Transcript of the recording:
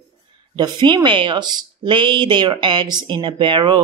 The females lay their eggs in a burrow.